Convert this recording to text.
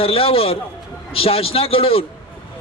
ठरल्यावर शासनाकडून.